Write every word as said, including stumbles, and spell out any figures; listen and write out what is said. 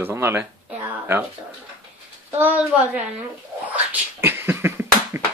Og sånn, eller? Ja. Ja, litt sånn. Da bare.